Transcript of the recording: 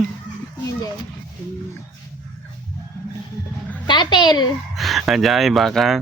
Hindi. Cattle. Ajay, baka.